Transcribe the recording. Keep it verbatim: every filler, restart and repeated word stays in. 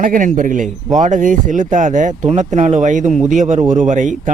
வணக்க நண்பர்களே, வாடகை செலுத்தாத தொண்ணூற்றி நாலு வயது முதியவர் ஒருவரை.